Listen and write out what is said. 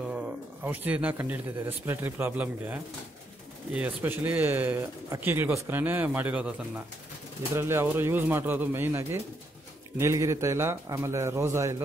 ಔಷಧಿನ ಕಂಡುಹಿಡಿದಿದೆ ರೆಸ್ಪಿರೇಟರಿ ಪ್ರಾಬ್ಲಮ್ಗೆ. ಈ ಎಸ್ಪೆಷಲಿ ಹಕ್ಕಿಗಳಿಗೋಸ್ಕರನೇ ಮಾಡಿರೋದು ಅದನ್ನು. ಇದರಲ್ಲಿ ಅವರು ಯೂಸ್ ಮಾಡಿರೋದು ಮೇಯ್ನಾಗಿ ನೀಲಗಿರಿ ತೈಲ, ಆಮೇಲೆ ರೋಸ್ ಆಯಿಲು.